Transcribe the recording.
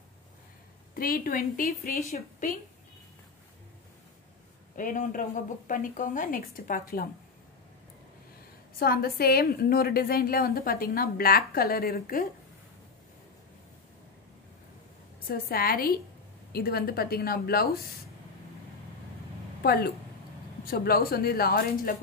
320 free shipping. வேணுன்றவங்க book பண்ணிக்கோங்க. Next பார்க்கலாம். ஸோ அந்த சேம் இன்னொரு டிசைனில் வந்து பார்த்தீங்கன்னா பிளாக் கலர் இருக்குது. ஸோ சாரீ இது வந்து பார்த்தீங்கன்னா ப்ளவுஸ், பல்லு. ஸோ ப்ளவுஸ் வந்து இதில் ஆரஞ்சில்.